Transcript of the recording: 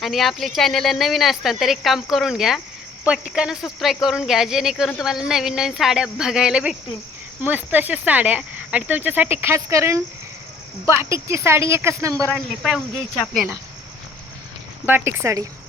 आणि आपले चॅनलला नवीन असताना तर एक काम करून घ्या, पटकन सबस्क्राईब करून घ्या, जेणेकरून तुम्हाला नवीन नवीन साड्या बघायला भेटतील, मस्त अशा साड्या. आणि तुमच्यासाठी खास करून बाटिकची साडी एकच नंबर आणली, पाहून घ्यायची आपल्याला बाटिक साडी.